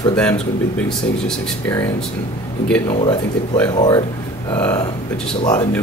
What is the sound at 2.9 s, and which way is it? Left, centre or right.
Speech, left.